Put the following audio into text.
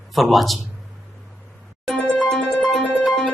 For watching.